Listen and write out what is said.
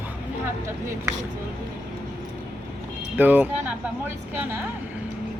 হাতটা ধুয়ে ফেলে জল। তো খেও না আব্বা, মরিচ খেও না।